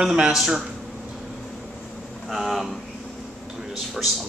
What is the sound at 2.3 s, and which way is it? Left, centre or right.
Speech, centre.